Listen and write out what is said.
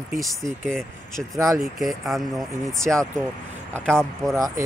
Centrali che hanno iniziato a Campora e